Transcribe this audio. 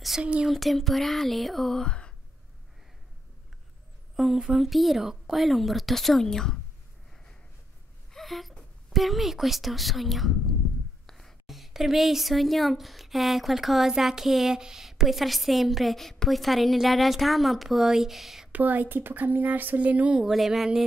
Sogni un temporale o un vampiro, quello è un brutto sogno. Per me questo è un sogno. Per me il sogno è qualcosa che puoi fare sempre, puoi fare nella realtà, ma puoi tipo camminare sulle nuvole, ma